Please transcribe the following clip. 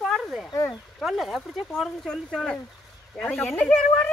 போடுறது சொல்லு, எப்படிச்சே போடுறதுன்னு சொல்லி சொல்லு. என்ன கீரை?